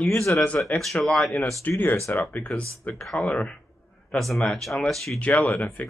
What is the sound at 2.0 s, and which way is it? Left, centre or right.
Speech, left.